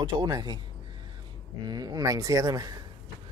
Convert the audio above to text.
Chỗ này thì cũng nành xe thôi mà.